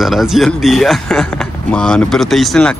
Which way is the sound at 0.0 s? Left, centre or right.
Centre.